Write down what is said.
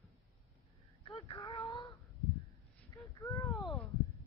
Good girl. Good girl.